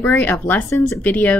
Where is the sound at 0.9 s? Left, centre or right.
Left.